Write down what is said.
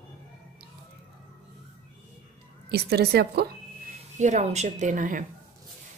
इस तरह से आपको ये राउंड शेप देना है।